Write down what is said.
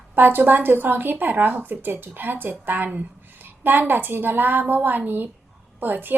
ปัจจุบันถือครองที่ 867.57 ตัน ด้านดัชนีดอลลาร์เมื่อวานนี้เปิดที่